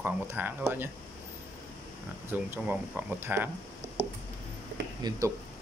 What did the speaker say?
Khoảng một tháng các bác nhé. Dùng trong vòng khoảng một tháng liên tục.